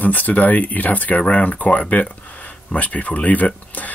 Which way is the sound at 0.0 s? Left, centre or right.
Left.